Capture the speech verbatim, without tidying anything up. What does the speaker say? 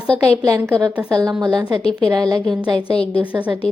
असं काही प्लॅन करत असाल ना मुलांसाठी फिरायला घेऊन जायचं एक दिवसासाठी.